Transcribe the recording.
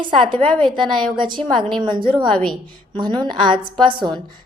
सातव्या वेतन आयोगाची मागणी मंजूर व्हावी म्हणून आजपासून.